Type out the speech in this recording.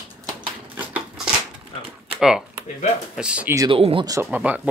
Oh. It's easy though. Oh, what's up my back?